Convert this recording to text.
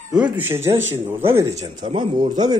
Dur düşeceksin şimdi, orada vereceğim, tamam mı? Orada ver.